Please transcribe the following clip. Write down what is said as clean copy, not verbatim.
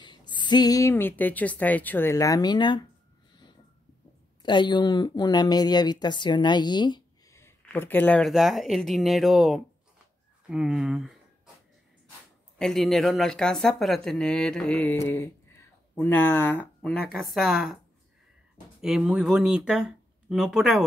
Sí, mi techo está hecho de lámina. Hay una media habitación allí, porque la verdad el dinero no alcanza para tener una casa muy bonita. No por ahora.